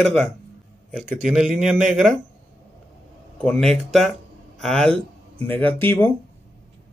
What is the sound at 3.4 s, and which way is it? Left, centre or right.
Speech, centre.